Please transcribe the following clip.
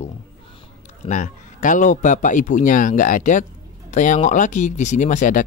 Nah, kalau bapak ibunya nggak ada, tengok lagi di sini masih ada.